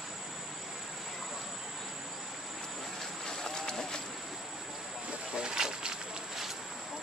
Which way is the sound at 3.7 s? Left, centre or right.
Centre.